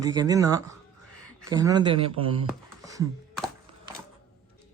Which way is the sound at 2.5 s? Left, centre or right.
Centre.